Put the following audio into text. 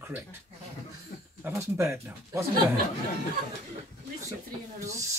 Correct. That wasn't bad now. Wasn't bad. At least three in a row.